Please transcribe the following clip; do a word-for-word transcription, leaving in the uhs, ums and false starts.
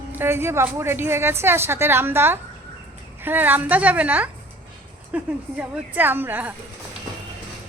তো এই যে বাবু রেডি হয়ে গেছে, আর সাথে রামদা। হ্যাঁ, রামদা যাবে না, যাবো হচ্ছে আমরা।